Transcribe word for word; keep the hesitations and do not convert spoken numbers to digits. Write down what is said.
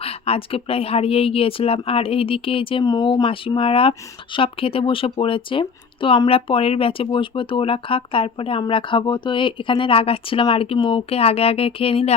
আজকে প্রায় হারিয়েই গিয়েছিলাম। আর এইদিকে এই যে মৌ মাসিমারা সব খেতে বসে পড়েছে, তো আমরা পরের ব্যাচে বসবো, তো ওরা খাক তারপরে আমরা খাবো। তো এখানে রাগাচ্ছিলাম আর কি মৌকে, আগে আগে খেয়ে নিলে।